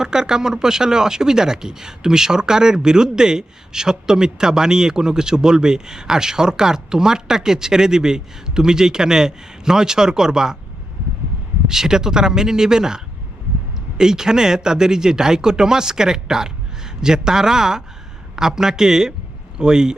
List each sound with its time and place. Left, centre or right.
0.0 s speech: centre
11.7 s speech: centre
14.0 s speech: centre